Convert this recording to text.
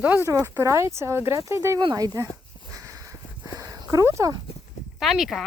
Підозрював, впирається, але Грета йде і вона йде. Круто! Таміка!